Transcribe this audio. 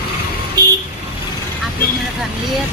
आप लोग मेरा फैमिली है।